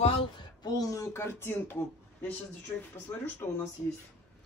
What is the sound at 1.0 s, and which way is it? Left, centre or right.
Speech, left.